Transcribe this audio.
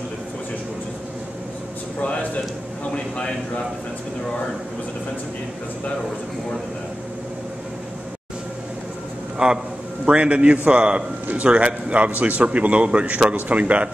The association coaches. Surprised at how many high-end draft defensemen there are, and it was a defensive game because of that, or was it more than that? Brandon, you've sort of had, obviously, sort of people know about your struggles coming back.